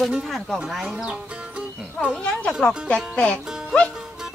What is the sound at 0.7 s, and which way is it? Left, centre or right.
Speech, centre.